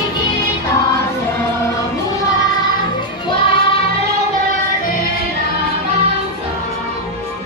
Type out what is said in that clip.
Kita semua, walau berbeda bangsa.